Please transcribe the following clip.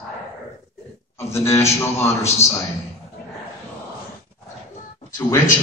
of the National Honor Society, to which